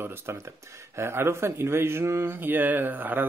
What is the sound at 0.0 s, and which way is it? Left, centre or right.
Speech, right.